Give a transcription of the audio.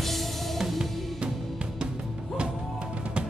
(no speech)